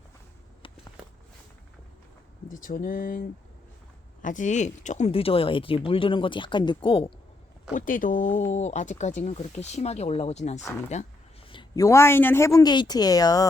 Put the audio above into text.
근데 저는 아직 조금 늦어요. 애들이 물드는 것도 약간 늦고 꽃대도 아직까지는 그렇게 심하게 올라오진 않습니다. 요 아이는 헤븐게이트예요.